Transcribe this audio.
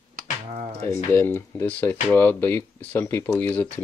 And then this I throw out, but some people use it to